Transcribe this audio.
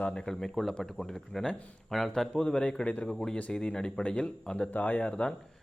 விசாரணைகள் மேற்கொள்ளப்பட்டுக் கொண்டிருக்கின்றன. ஆனால் தற்போது வரை கிடைத்திருக்கக்கூடிய செய்தியின் அடிப்படையில் அந்த தாயார் தான்